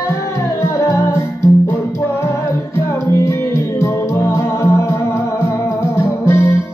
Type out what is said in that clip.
Revelarás por cuál camino vas.